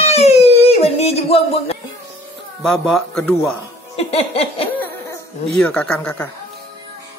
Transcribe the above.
Ih, beni je buang-buang. Babak kedua. Iya, kakan, kakan.